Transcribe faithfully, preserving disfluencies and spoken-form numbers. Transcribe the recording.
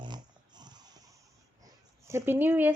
Happy New Year.